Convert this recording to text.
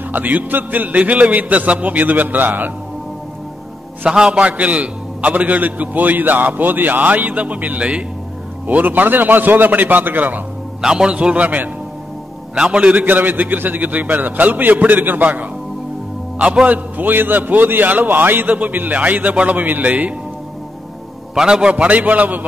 அந்த யுத்தத்தில் நெகிழ வைத்த சம்பவம் எதுவென்றால், சஹாபாக்கள் அவர்களுக்கு போதிய ஆயுதமும் இல்லை. ஒரு மனதை நம்மளால சோதனை பண்ணி பார்த்துக்கிறோம். நாமளும் சொல்றோமே, நாமளும் இருக்கிறவே திக்ர் செஞ்சுக்கிட்டு இருக்கோமே, கல்வி எப்படி இருக்குன்னு பார்க்கலாம். அப்போ போதிய அளவு ஆயுதமும் இல்லை, ஆயுத பலமும் இல்லை, படைபலம்.